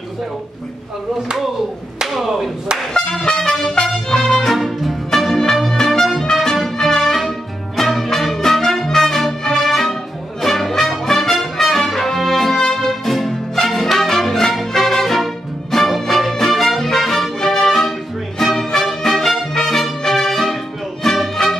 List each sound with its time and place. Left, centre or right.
2.0 s a sound: centre
2.9 s music: centre
3.3 s music: centre
11.1 s brass instrument: centre
17.4 s music: centre